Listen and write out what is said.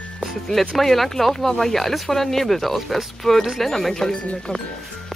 Das letzte Mal hier lang gelaufen war, war hier alles voller Nebel. Sah aus, als würde das Slenderman gleich aus dem kommt.